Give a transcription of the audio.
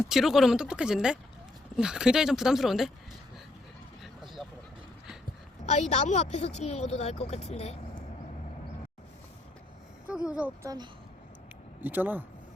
뒤로 걸으면 똑똑해진대? 굉장히 좀 부담스러운데? 아, 이 나무 앞에서 찍는 것도 나을 것 같은데. 저기 의자 없잖아. 있잖아.